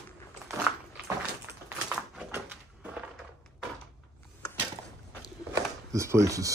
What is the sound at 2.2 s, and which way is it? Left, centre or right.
Cupboard open or close, centre.